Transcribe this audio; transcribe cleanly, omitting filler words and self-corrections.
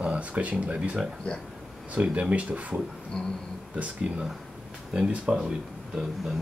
Scratching like this, right? Yeah. So it damaged the foot, the skin. Then this part with the.